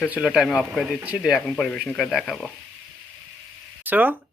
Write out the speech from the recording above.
চুলোটা আমি অফ করে দিচ্ছি, দিয়ে এখন পরিবেশন করে দেখাবো। সো।